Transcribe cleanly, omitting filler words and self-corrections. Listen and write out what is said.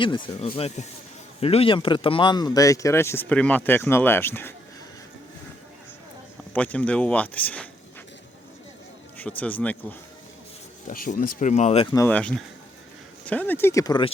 Дінеться, ну, знаєте, людям притаманно деякі речі сприймати як належне, а потім дивуватися, що це зникло. Те, що вони сприймали як належне. Це не тільки про речі.